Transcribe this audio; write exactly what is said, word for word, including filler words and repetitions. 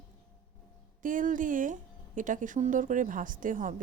তেল দিয়ে এটাকে সুন্দর করে ভাজতে হবে।